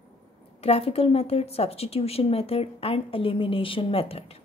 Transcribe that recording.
Graphical method, substitution method and elimination method.